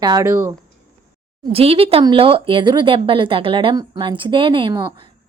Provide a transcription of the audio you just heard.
జీవితంలో ఎదురు దెబ్బలు తగలడం మంచిదేనేమో.